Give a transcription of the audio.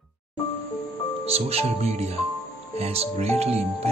Social media has greatly impacted.